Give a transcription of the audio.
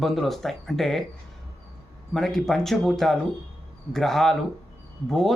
ఇబ్బందులు వస్తాయి. అంటే మనకి పంచభూతాలు, గ్రహాలు,